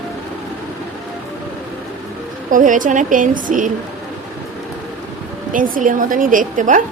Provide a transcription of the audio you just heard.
ও ভেবেছে মানে পেন্সিলের মতনই দেখতে বল।